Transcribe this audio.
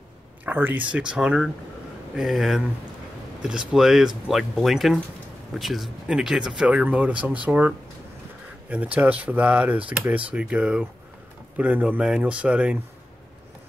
RD600, and the display is like blinking, which indicates a failure mode of some sort. And the test for that is to basically go put it into a manual setting.